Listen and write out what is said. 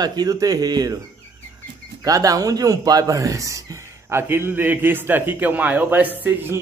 Aqui do terreiro. Cada um de um pai, parece. Esse daqui que é o maior, parece ser de